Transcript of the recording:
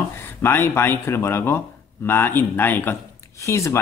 My bike를 뭐라고? Mine, 나의 것. His.